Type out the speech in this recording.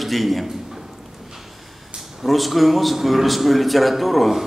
Русскую музыку и русскую литературу.